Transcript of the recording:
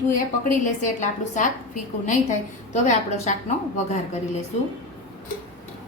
એ પકડી લેશે એટલે આપણું શાક ફીકું નહીં થાય. તો હવે આપણો શાકનો વઘાર કરી લેશું.